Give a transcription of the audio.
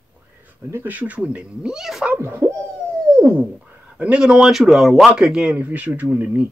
A nigga shoot you in the knee, fam? Ooh. A nigga don't want you to walk again if he shoot you in the knee.